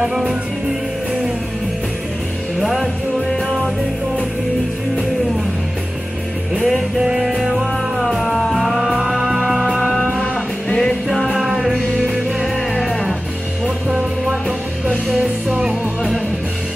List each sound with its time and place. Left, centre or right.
2.6 s music: centre
7.0 s music: centre
7.5 s music: centre
10.0 s music: left
11.3 s music: centre